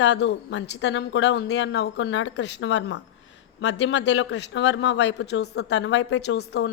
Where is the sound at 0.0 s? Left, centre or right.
Left.